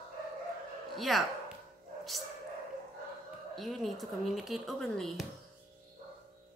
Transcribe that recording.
Yeah, just, you need to communicate openly.